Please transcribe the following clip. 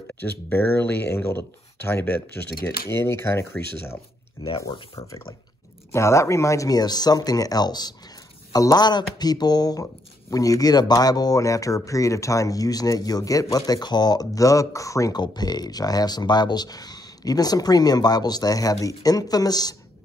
Just barely angled a tiny bit just to get any kind of creases out. And that works perfectly. Now that reminds me of something else. A lot of people, when you get a Bible and after a period of time using it, you'll get what they call the crinkle page. I have some Bibles, even some premium Bibles, that have the infamous